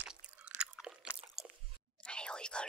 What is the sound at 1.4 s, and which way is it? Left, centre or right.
Squish, centre.